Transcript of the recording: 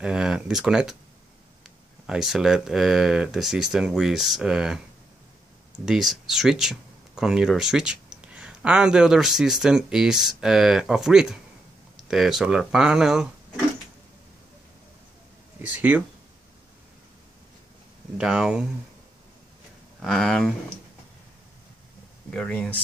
Disconnect. I select the system with this switch, commuter switch, and the other system is off-grid. The solar panel is here, down, and getting.